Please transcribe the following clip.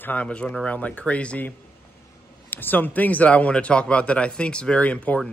Time was running around like crazy. Some things that I want to talk about that I think is very important.